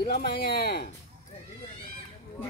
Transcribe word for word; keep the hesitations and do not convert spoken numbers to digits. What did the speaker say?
Lắm nha.